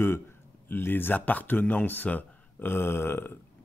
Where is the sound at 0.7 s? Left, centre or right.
Left.